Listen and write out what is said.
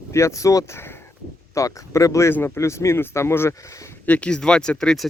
500, так, приблизно, плюс-мінус, там може якісь 20-30.